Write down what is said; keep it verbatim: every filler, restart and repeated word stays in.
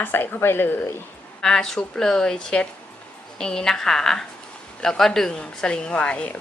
ใส่เข้าไปเลยมาชุบเลยเช็ด อย่างนี้นะคะ แล้วก็ดึงสลิงไว้